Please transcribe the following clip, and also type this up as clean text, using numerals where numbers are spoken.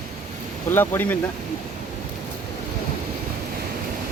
ஃபுல்லாக பொடி மீன் தான்.